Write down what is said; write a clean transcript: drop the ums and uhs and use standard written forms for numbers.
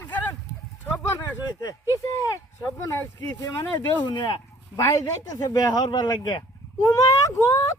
কারণ সর্বনাশ হয়েছে। কিসে? সর্বনাশ কিসে মানে দেহ না ভাই যাইতেছে বেহরবার লাগে। উমা গো।